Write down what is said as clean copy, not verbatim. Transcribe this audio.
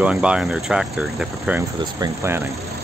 Going by on their tractor, they're preparing for the spring planting.